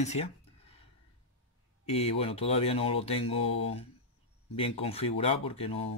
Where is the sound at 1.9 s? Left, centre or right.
Centre.